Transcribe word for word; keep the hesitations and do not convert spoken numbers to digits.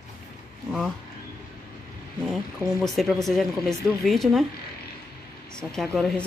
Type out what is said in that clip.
Ó, né? Como eu mostrei pra vocês aí no começo do vídeo, né? Só que agora eu resolvi.